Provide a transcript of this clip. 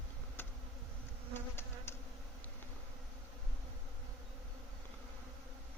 (no speech)